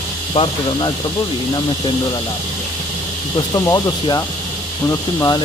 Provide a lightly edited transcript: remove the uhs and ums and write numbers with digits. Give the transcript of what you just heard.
Parte da un'altra bovina mettendo la latte. In questo modo si ha un ottimale.